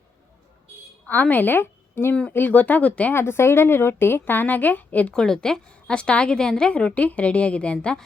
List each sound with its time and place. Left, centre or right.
1.0 s a woman's voice: left
2.3 s a woman's voice: left
3.2 s a woman's voice: left
5.1 s a woman's voice: centre